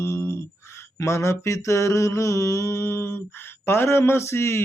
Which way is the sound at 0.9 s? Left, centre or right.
Left.